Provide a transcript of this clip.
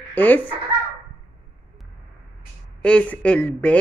Es el B.